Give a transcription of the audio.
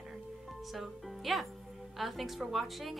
So yeah, thanks for watching.